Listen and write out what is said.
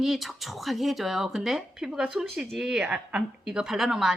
촉촉하게 해줘요. 근데 피부가 숨쉬지 이거 발라놓으면.